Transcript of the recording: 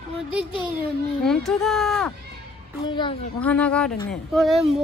もう出てる。本当だ。お花があるね。これも。